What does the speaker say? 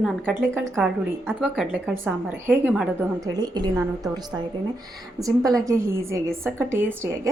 ನಾನು ಕಡಲೆಕಾಳು ಕಾಳುಳಿ ಅಥವಾ ಕಡಲೆಕಾಳು ಸಾಂಬಾರು ಹೇಗೆ ಮಾಡೋದು ಅಂಥೇಳಿ ಇಲ್ಲಿ ನಾನು ತೋರಿಸ್ತಾ ಇದ್ದೇನೆ. ಸಿಂಪಲಾಗಿ, ಈಸಿಯಾಗಿ, ಸಖತ್ ಟೇಸ್ಟಿಯಾಗಿ.